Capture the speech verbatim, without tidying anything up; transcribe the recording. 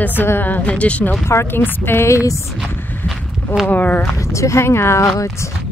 There's an additional parking space or to hang out.